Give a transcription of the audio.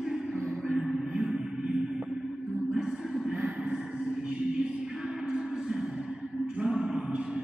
Program Mirror Mirror, the Western Band Association is proud to present Drum Major.